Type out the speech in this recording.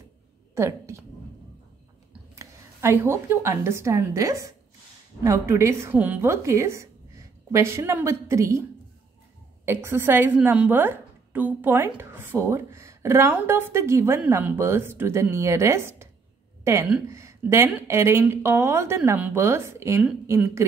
30. I hope you understand this. Now today's homework is question number 3, exercise number 2.4. Round off the given numbers to the nearest 10, then arrange all the numbers in increasing.